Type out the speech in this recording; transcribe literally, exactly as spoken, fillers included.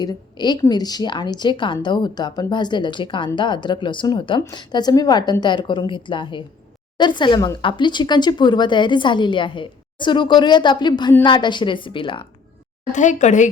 एक मिरची आणि जे कांदा होतं आपण भाजलेलं, जे कांदा, अद्रक, लसूण होतं, त्याचं मी वाटण तयार करून घेतलं आहे. तर चला मग, आपली चिकनची पूर्वतयारी झालेली आहे. सुरू करूयात आपली भन्नाट अशी रेसिपीला. आता एक कढई.